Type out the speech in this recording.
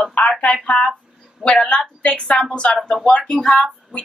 Archive half. We're allowed to take samples out of the working half. We